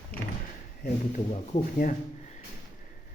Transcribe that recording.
O, jakby to była kuchnia.